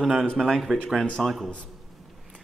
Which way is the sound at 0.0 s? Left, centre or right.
Centre.